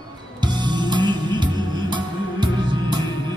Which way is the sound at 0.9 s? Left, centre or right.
Centre.